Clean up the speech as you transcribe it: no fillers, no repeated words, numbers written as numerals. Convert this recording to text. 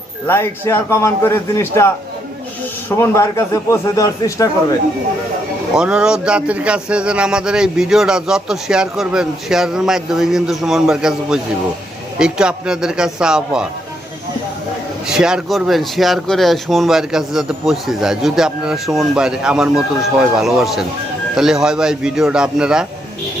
Like, share, comment করে জিনিসটা সুমন ভাইয়ের কাছে পৌঁছে দেওয়ার চেষ্টা করবেন। অনুরোধ জাতির কাছে যেন আমাদের এই ভিডিওটা যত শেয়ার করবেন, শেয়ারের মাধ্যমে কিন্তু সুমন ভাইয়ের কাছে পৌঁছিব। একটু আপনাদের কাছে চাওয়া পাওয়া, শেয়ার করবেন, শেয়ার করে সুমন ভাইয়ের কাছে যাতে পৌঁছে যায়। যদি আপনারা সুমন ভাইয়ের আমার মতন সবাই ভালোবাসেন, তাহলে হয় ভাই ভিডিওটা আপনারা।